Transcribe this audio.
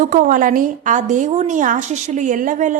చదువుకోవాలని, ఆ దేవుని ఆశీస్సులు ఎల్లవేళ.